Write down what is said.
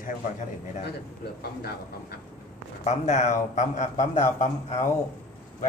ใช้ฟังก์ชันอื่นไม่ได้ น่าจะเหลือ pump down กับ pump up Pump down pump up pump down pump out.